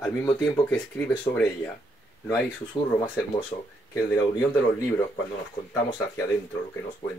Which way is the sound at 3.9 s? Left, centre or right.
Centre.